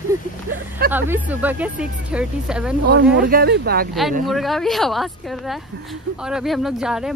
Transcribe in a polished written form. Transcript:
अभी सुबह के 6:37 हो रहे हैं और मुर्गा भी भाग दे रहा है। एंड मुर्गा भी आवाज़ कर रहा है। और अभी हम लोग जा रहे हैं।